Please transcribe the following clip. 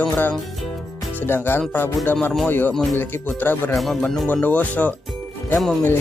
Jongrang. Sedangkan Prabu Damarmoyo memiliki putra bernama Bandung Bondowoso yang memiliki